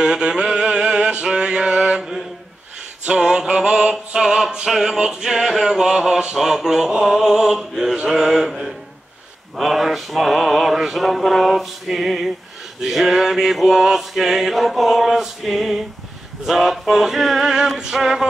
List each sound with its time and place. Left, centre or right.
0.0 s a sound: centre
3.1 s music: centre
4.1 s male singing: centre